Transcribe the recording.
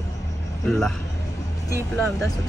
ल। टिप ल।